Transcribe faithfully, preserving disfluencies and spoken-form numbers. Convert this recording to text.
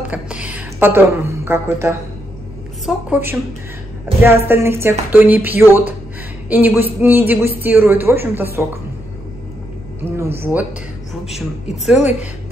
Потом какой-то сок, в общем, для остальных тех, кто не пьет и не, не дегустирует, в общем-то, сок. Ну вот, в общем, и целый.